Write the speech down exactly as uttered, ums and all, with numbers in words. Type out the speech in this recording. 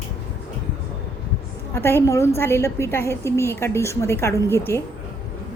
आता हे मळून झालेलं पीठ आहे ते मी एका डिशमध्ये काढून घेते.